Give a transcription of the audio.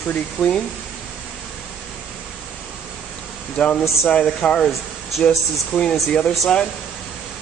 Pretty clean. Down this side of the car is just as clean as the other side.